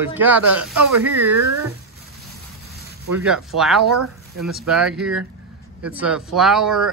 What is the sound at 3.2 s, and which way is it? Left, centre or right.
Speech, centre.